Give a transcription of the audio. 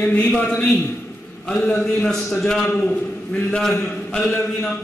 ये नई बात नहीं है। अल्लज़ीना इस्तजाबू लिल्लाहि अल्लज़ीना।